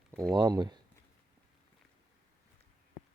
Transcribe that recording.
Лами.